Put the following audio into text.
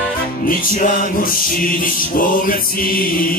Nici ranguri și nici bogății.